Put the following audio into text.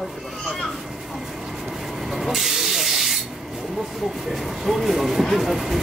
ものすごくて、鍾乳洞みたいになって。